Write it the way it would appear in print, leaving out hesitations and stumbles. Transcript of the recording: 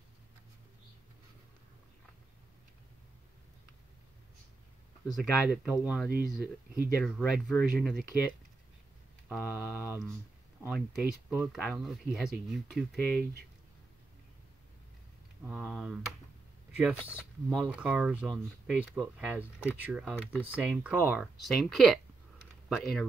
There's a guy that built one of these. He did a red version of the kit on Facebook. I don't know if he has a YouTube page. Jeff's Model Cars on Facebook has a picture of the same car, same kit, but in a